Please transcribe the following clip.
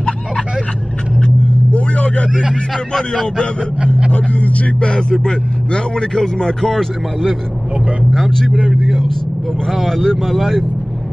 Okay. Well, we all got things we spend money on, brother. I'm just a cheap bastard, but not when it comes to my cars and my living. Okay. Now, I'm cheap with everything else, but how I live my life,